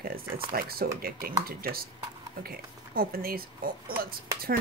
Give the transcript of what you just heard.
Because it's like so addicting to just, okay, open these. Oh, let's turn.